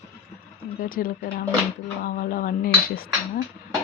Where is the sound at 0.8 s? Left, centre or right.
Left.